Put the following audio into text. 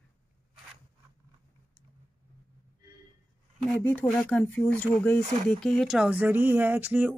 मैं भी थोड़ा कंफ्यूज्ड हो गई इसे देख के। ये ट्राउज़र ही है एक्चुअली।